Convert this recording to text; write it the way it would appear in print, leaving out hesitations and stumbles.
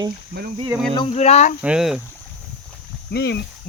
ไม่ลงที่เดี๋ยวมันลงคือราง เออ นี่